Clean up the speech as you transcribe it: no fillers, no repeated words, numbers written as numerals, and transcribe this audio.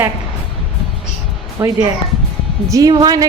ওই দেখ, জিম হয় না।